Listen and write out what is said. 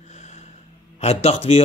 Hij dacht weer.